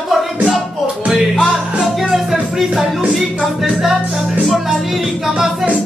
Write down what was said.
Corren campos. Ah, no tienes el freestyle, ubicas, te tachan con la lírica más.